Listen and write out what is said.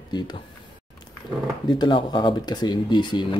Dito. Dito lang ako kakabit kasi yung DC.